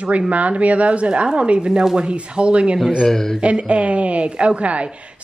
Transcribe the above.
Remind me of those, and I don't even know what he's holding in his... An egg. An egg. Okay.